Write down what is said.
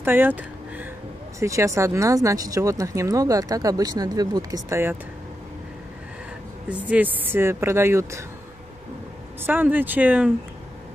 Стоят. Сейчас одна, значит, животных немного, а так обычно две будки стоят. Здесь продают сандвичи.